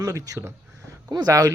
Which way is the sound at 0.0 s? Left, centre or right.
Right.